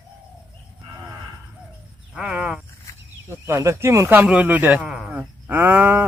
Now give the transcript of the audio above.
কি মন কাম রইল রে।